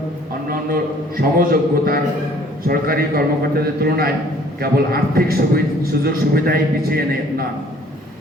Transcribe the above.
অন্যান্য সমযোগ্যতার সরকারি কর্মকর্তাদের তুলনায় কেবল আর্থিক সুযোগ সুবিধাই পিছিয়ে নন।